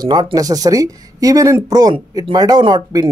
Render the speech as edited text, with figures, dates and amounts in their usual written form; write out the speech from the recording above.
Not necessary. Even in prone, it might have not been.